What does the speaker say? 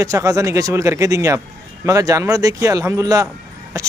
अच्छा खासा निगोशिएबल करके देंगे आप। मगर जानवर देखिए अल्हम्दुलिल्लाह।